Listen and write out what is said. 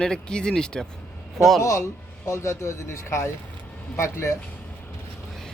এটা কি জিনিসটা? ফল। ফল, ফল জাতীয় জিনিস খায় পাকলে।